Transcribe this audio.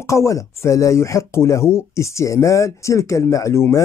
المقاولة، فلا يحق له استعمال تلك المعلومات.